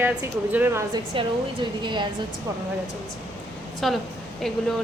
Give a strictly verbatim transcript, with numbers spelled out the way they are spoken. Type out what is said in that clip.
আছি, কবিজোরের মাছ দেখছি, আর ওই যে ওইদিকে গ্যাস হচ্ছে, পটল ভাজা চলছে। চলো এগুলো।